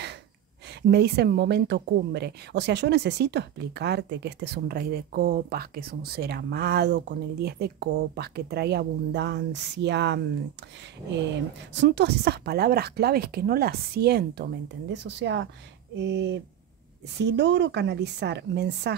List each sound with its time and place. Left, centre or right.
0.8 s speech: right
11.7 s a woman's voice: right